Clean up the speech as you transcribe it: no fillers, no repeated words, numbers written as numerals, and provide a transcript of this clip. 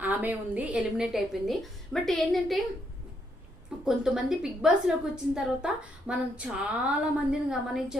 ఆమె ఉంది, ఎలిమినేట్ అయిపోయింది. బట్ ఏంటంటే కొంతమంది బిగ్ బాస్లోకి వచ్చిన తర్వాత మనం చాలా మందిని గమనించాలి.